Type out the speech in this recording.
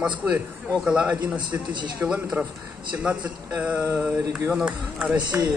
Москвы около 11 тысяч километров, 17 регионов России.